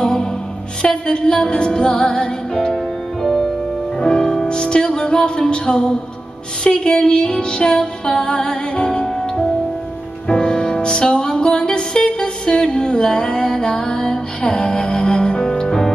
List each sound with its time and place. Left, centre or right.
0.0 s music: left
2.7 s music: centre
10.2 s music: centre